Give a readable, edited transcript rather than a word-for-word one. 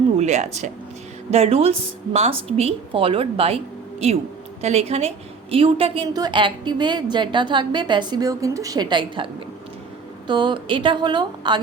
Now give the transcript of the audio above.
রুলে আছে। The rules must be followed by you. তাহলে এখানে ইউটা কিন্তু অ্যাক্টিভে যেটা থাকবে, প্যাসিভেও কিন্তু সেটাই থাকবে। তো এটা হলো। আগে।